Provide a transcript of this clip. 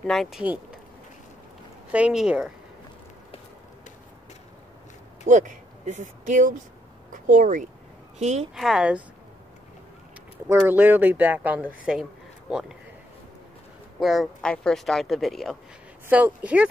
19th. Same year. Look, this is Gilb's Quarry. He has... We're literally back on the same one where I first started the video. So here's